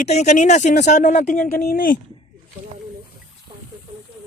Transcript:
Kita yung kanina, sinasano natin yan kanina eh.